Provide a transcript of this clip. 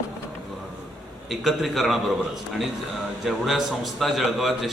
एकत्रीकरणाबरोबरच आणि जेवढ्या संस्था जळगावात.